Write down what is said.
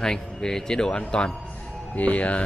Hành về chế độ an toàn thì.